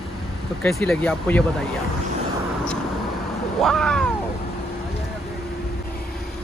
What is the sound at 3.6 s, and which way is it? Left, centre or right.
Cat, centre.